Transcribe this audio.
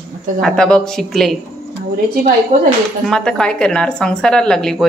आता बघ शिकले. नवऱ्याची बायको झाली आता. मग आता काय करणार, संसाराला लागली पोरी.